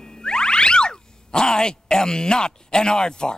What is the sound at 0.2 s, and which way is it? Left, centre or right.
Music, centre.